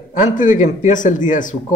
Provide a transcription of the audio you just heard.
Antes de que empiece el día de Sukkot.